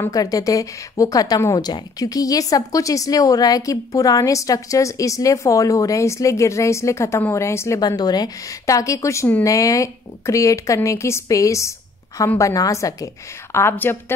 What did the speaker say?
करते थे वो ख़त्म हो जाए, क्योंकि ये सब कुछ इसलिए हो रहा है कि पुराने स्ट्रक्चर्स इसलिए फॉल हो रहे हैं, इसलिए गिर रहे हैं, इसलिए ख़त्म हो रहे हैं, इसलिए बंद हो रहे हैं, ताकि कुछ नए क्रिएट करने की स्पेस हम बना सके। आप जब तक